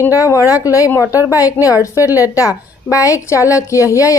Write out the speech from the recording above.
વળાંક લઈ મોટરબાઇકને અડફેટ લેતા બાઇક ચાલક યહિયા.